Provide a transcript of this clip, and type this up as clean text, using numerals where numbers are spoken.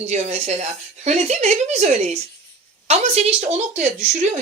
Diyor mesela. Öyle değil mi? Hepimiz öyleyiz. Ama seni işte o noktaya düşürüyor.